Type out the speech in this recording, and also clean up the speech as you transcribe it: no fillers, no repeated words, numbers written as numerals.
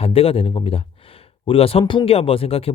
반대가 되는 겁니다. 우리가 선풍기 한번 생각해.